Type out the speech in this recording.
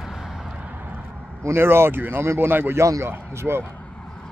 When they're arguing, I remember when they were younger as well.